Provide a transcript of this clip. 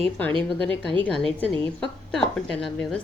पाणी वगैरे काही घालायचं नाही, फक्त आपण त्याला व्यवस्थित.